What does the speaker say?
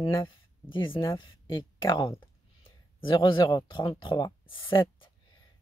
9 19 et 40. 00 33 7.